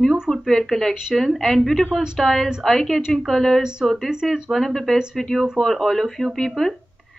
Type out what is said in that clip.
New footwear collection and beautiful styles, eye-catching colors. So this is one of the best video for all of you people.